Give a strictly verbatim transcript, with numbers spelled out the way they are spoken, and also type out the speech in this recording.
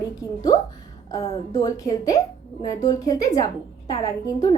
কিন্তু দোল খেলতে দোল খেলতে যাব, তার আগে কিন্তু না।